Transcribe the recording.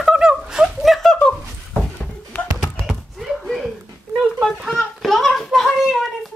Oh no, no! No, it's my pat flying on his.